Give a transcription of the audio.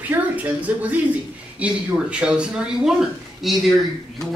Puritans, it was easy. Either you were chosen or you weren't. Either you